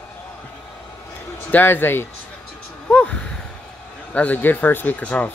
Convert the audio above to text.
That is a good first week of college.